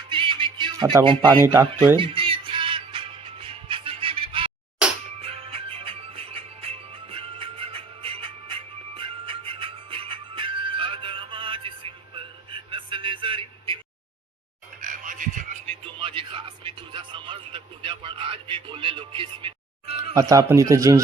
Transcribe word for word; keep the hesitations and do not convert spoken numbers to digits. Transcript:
आता आपण पाणी टाकतोय. आता आपण इथं जिंजर.